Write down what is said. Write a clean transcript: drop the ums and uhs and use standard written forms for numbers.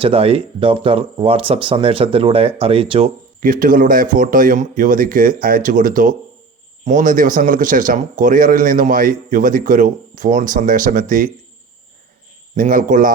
ച്ചതായി doctor WhatsApp സന്ദേശത്തിലൂടെ അറിയിച്ചു. ഗിഫ്റ്റുകളുടെ ഫോട്ടോയും യുവതിക്ക് അയച്ചു കൊടുത്തു. 3 ദിവസങ്ങൾക്ക് ശേഷം കൊറിയറിൽ നിന്നുമായി യുവതിക്കൊരു ഫോൺ സന്ദേശമെത്തി. നിങ്ങൾക്കുള്ള